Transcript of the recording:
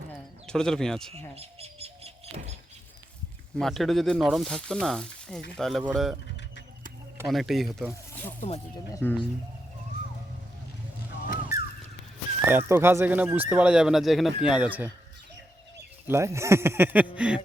হ্যাঁ। ছোটো ছোটো পেঁয়াজ। হ্যাঁ। মাটিটা যদি নরম থাকতো না, এই যে। তাহলে পরে অনেকটাই হতো। শক্ত মাটির জন্য। আর এত ঘাস এখানে বুঝতে পারা যাবে না যে এখানে পেঁয়াজ আছে। লাই।